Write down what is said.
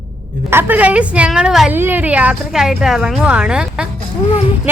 അപ്പൊ ഗൈസ്, ഞങ്ങൾ വലിയൊരു യാത്രക്കായിട്ട് ഇറങ്ങുവാണ്.